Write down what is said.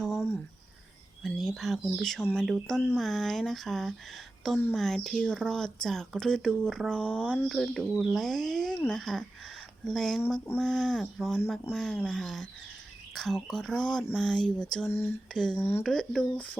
ม วันนี้พาคุณผู้ชมมาดูต้นไม้นะคะ ต้นไม้ที่รอดจากฤดูร้อนฤดูแล้งนะคะ แล้งมากๆ ร้อนมากๆนะคะ เขาก็รอดมาอยู่จนถึงฤดูฝ